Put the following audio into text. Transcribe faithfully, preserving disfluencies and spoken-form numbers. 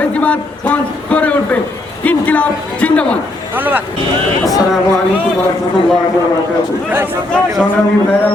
ফ্যাসিবাদ মঞ্চ গড়ে উঠবে। ইনকিলাব জিন্দাবাদ। ধন্যবাদ। আসসালামু আলাইকুম ওয়া রাহমাতুল্লাহি ওয়া বারাকাতুহু। সংগ্রামী ভাইরা।